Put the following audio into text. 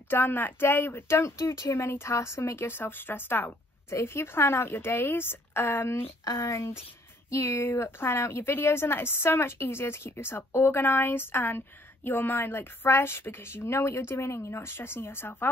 done that day, but don't do too many tasks and make yourself stressed out. So if you plan out your days and you plan out your videos, and that is so much easier to keep yourself organized and your mind like fresh, because you know what you're doing and you're not stressing yourself out.